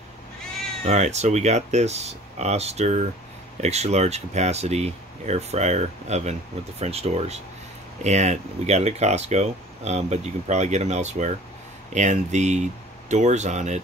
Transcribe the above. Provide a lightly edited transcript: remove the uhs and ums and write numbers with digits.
All right, so we got this Oster extra large capacity air fryer oven with the French doors, and we got it at Costco, but you can probably get them elsewhere. And the doors on it